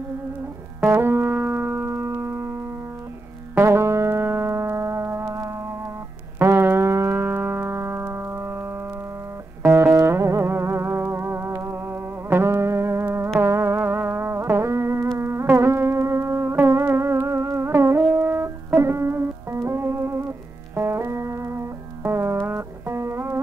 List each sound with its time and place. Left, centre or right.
0.7 s music: right
1.7 s music: right
3.5 s music: right
9.6 s music: right